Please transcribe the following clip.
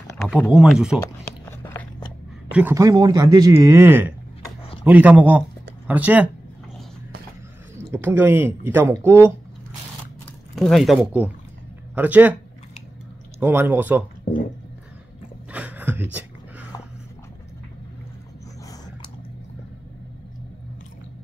아빠 너무 많이 줬어. 그래, 급하게 먹으니까 안 되지. 넌 이따 먹어. 알았지? 풍경이 이따 먹고, 풍산 이따 먹고. 알았지? 너무 많이 먹었어. 이제.